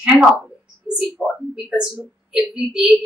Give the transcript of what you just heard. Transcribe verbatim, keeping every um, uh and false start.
Can operate is important because look, every day.